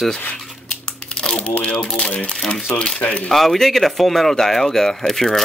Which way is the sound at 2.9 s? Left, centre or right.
Left.